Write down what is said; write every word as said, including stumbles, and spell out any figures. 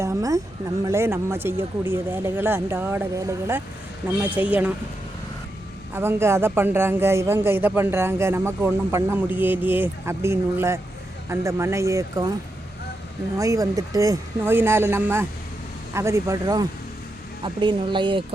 இல்லாமல் நம்மளே நம்ம செய்யக்கூடிய வேலைகளை, அன்றாட வேலைகளை நம்ம செய்யணும். அவங்க அதை பண்ணுறாங்க, இவங்க இதை பண்ணுறாங்க, நமக்கு ஒன்றும் பண்ண முடியலையே அப்படின்னு உள்ள அந்த மன ஏக்கம், நோய் வந்துட்டு நோயினால் நம்ம அவதிப்படுறோம் அப்படின்னு உள்ள ஏக்கம்.